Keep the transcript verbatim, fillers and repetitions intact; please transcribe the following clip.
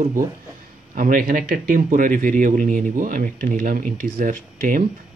করব, আমরা এখানে একটা টেম্পোরারি ভেরিয়েবল নিয়ে নিব। আমি একটা নিলাম ইন্টিজার টেম্প।